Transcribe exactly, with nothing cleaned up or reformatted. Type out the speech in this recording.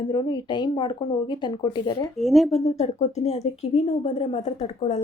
ಅಂದ್ರೂ ಈ ಟೈಮ್ ಮಾಡ್ಕೊಂಡು ಹೋಗಿ ತಂದ್ಕೊಟ್ಟಿದ್ದಾರೆ. ಏನೇ ಬಂದರೂ ತಡ್ಕೋತೀನಿ, ಆದರೆ ಕಿವಿ ನೋವು ಬಂದರೆ ಮಾತ್ರ ತಡ್ಕೊಳ್ಳಲ್ಲ.